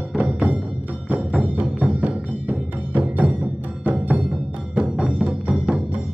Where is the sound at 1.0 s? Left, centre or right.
Right.